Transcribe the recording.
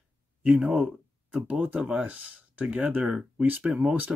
You know, the both of us together, we spent most of